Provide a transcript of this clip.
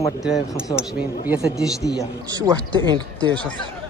الدراري ب 25 بياسات ديال جدية. شي واحد تاين قداش اصاحبي.